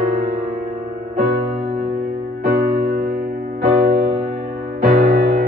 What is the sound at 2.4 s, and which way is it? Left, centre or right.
Music, right.